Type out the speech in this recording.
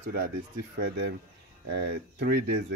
So that they still fed them 3 days.